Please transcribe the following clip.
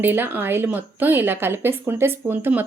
ఇలా ఆయిల్ మొత్తం ఇలా కలిపేసుకుంటే స్పూన్తో మొత్తం.